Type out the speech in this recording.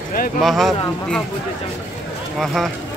Mahabodhi.